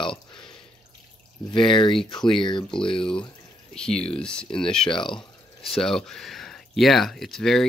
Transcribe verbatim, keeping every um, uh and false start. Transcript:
Very clear blue hues in the shell. So yeah, it's very